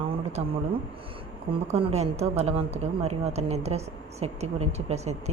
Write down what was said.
రావణుడి తమ్ముడు. కుంభకర్ణుడు ఎంతో బలవంతుడు మరియు అతని నిద్ర శక్తి గురించి ప్రసిద్ధి.